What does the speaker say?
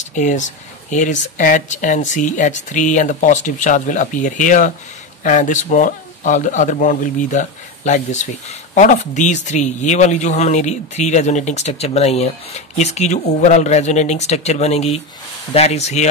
Is here is H and CH3, and the positive charge will appear here, and this bond, all the other bond will be the like this way. Out of these three, ये वाली जो हमने three resonating structure बनाई है, इसकी जो overall resonating structure बनेगी, that is here.